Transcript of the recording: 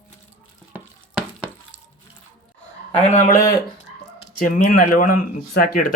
അങ്ങനെ നമ്മൾ ചെമ്മീൻ നല്ലോണം മിക്സാക്കി എടുത്ത.